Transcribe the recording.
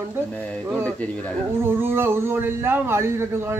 இந்த தோட்டச்சேரி விழா. உருவெல்லாம் அழிகிறதுக்கான.